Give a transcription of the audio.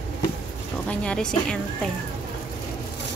Pokoknya nyari sing enteng.